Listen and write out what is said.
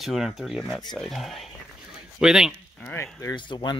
230 on that side. What do you think? All right, there's the one.